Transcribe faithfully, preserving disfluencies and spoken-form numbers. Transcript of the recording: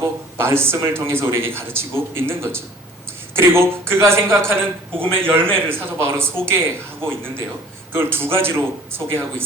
말씀을 통해서 우리에게 가르치고 있는 거죠. 그리고 그가 생각하는 복음의 열매를 사도 바울은 소개하고 있는데요. 그걸 두 가지로 소개하고 있습니다.